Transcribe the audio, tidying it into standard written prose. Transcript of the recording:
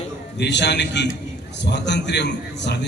దేశానికి స్వాతంత్ర్యం సాధి.